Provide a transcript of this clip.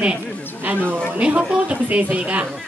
ね、根穂光徳先生が。